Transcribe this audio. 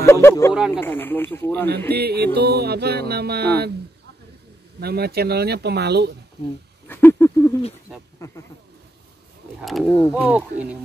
Belum syukuran katanya, belum syukuran. Nanti itu apa nama channelnya Pemalu. Lihat. Oh, ini.